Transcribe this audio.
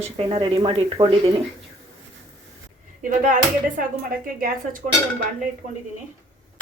ಮೆಣಸಿನ್ಕಾಯಿನ ರೆಡಿ ಮಾಡಿ ಇಟ್ಕೊಂಡಿದ್ದೀನಿ. ಇವಾಗ ಆಲೂಗೆಡ್ಡೆ ಸಾಗು ಮಾಡೋಕ್ಕೆ ಗ್ಯಾಸ್ ಹಚ್ಕೊಂಡು ಒಂದು ಬಾಣಲೆ ಇಟ್ಕೊಂಡಿದ್ದೀನಿ.